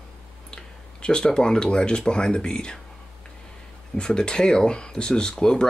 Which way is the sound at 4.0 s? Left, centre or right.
Centre.